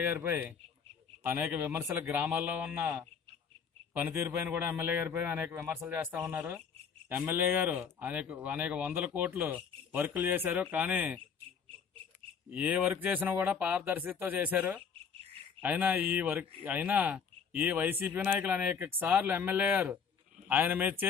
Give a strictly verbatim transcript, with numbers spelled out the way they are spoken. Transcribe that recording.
గారిపై అనేక విమర్శలు, గ్రామాల్లో ఉన్న పనితీరుపైన కూడా ఎమ్మెల్యే గారిపై అనేక విమర్శలు చేస్తూ ఉన్నారు. ఎమ్మెల్యే గారు అనేక అనేక వందల కోట్లు వర్కులు చేశారు. కానీ ఏ వర్క్ చేసినా కూడా పారదర్శకతతో చేశారు. అయినా ఈ వర్క్ అయినా ఈ వైసీపీ నాయకులు అనేక సార్లు ఎమ్మెల్యే గారు ఆయన మీద.